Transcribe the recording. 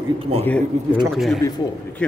Come on, we've talked to you before. You can't.